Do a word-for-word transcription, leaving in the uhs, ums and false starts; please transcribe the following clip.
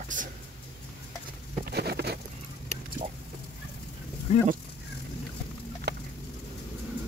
Yeah.